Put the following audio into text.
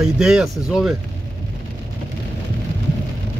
Ideja se zove.